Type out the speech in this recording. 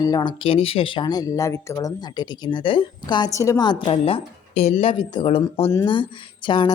നല്ല ഉണക്കിയതിന് ശേഷമാണ് എല്ലാ വിത്തുകളും നട്ടിരിക്കുന്നത്. കാച്ചിൽ മാത്രമല്ല, എല്ലാ വിത്തുകളും ഒന്ന് ചാണക.